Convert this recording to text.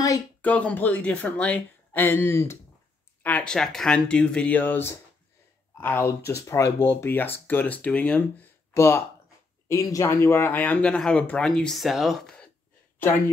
Might go completely differently, and actually I can do videos. I'll just probably won't be as good as doing them. But in January, I am going to have a brand new setup.